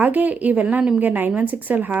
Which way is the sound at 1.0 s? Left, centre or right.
Right.